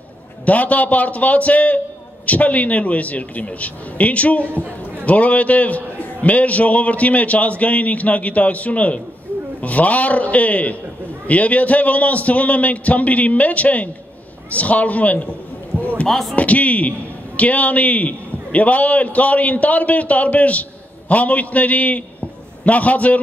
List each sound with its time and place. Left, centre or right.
0.5 s a man's voice: left
16.1 s speech: centre
16.3 s a man's voice: left